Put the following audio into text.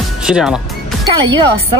几点了？站了1个小时。